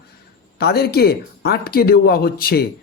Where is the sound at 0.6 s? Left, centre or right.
Left.